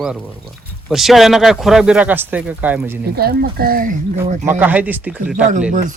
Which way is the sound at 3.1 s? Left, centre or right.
Right.